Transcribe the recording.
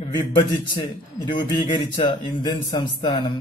വിഭജിച്ച് രൂപീകരിച്ച ഇന്ത്യൻ സംസ്ഥാനം.